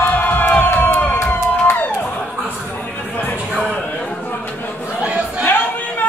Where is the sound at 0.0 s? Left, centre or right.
Left.